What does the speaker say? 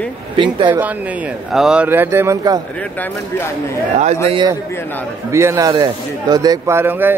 Pink Taiwan नहीं है। और रेड डायमंड का? रेड डायमंड भी आज नहीं है। आज नहीं है, BNR है। BNR है। तो देख पा रहे होंगे।